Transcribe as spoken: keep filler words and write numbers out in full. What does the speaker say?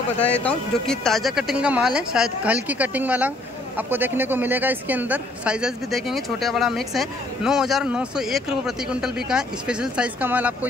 बता देता हूँ जो कि ताज़ा कटिंग का माल है, शायद कल की कटिंग वाला आपको देखने को मिलेगा। इसके अंदर साइजेस भी देखेंगे, छोटा बड़ा मिक्स है। नौ हज़ार नौ सौ एक रुपये प्रति क्विंटल बिका है। स्पेशल साइज़ का माल आपको।